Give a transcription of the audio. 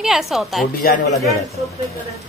क्या ऐसा होता है? वो डिजाइन वाला जो रहता है।